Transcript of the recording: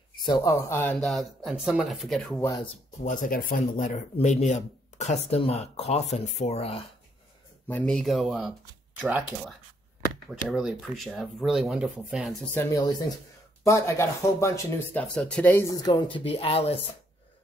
So, oh, and someone, I forget who was, I got to find the letter, made me a custom coffin for my amigo Dracula, which I really appreciate. I have really wonderful fans who send me all these things. But I got a whole bunch of new stuff. So today's is going to be Alice.